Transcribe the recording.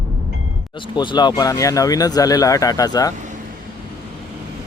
Just पोचलो आपण आणि या नवीनच झालेला आहे टाटाचा.